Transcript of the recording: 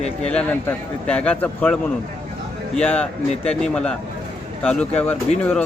केल्यानंतर ते त्यागाचं फळ म्हणून या नेत्यांनी मला तालुक्यावर बिनविरोध.